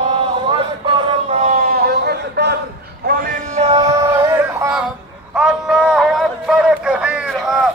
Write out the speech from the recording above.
الله أكبر، الله أكبر، ولله الحمد، الله أكبر كبيرا.